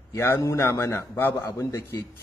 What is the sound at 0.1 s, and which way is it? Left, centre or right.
A man's voice, left.